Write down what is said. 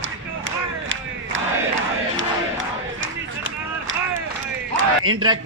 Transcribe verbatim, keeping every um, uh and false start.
Indirect.